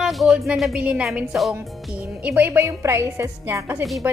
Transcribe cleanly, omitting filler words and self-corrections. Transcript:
Gold na nabili namin sa Ongpin, iba-iba yung prices niya. Kasi di ba